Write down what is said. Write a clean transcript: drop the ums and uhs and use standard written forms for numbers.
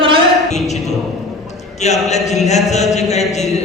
इच्छितो की आपल्या जिल्ह्याचं जे काही.